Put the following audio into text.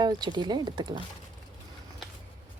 செடியில் எடுத்துக்கலாம்.